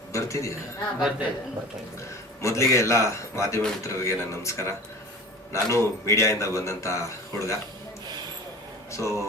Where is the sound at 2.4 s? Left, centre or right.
Left.